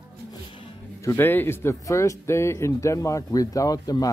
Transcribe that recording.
Today is the first day in Denmark without the mask.